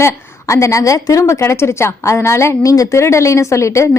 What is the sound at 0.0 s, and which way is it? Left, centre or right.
A woman's voice, left.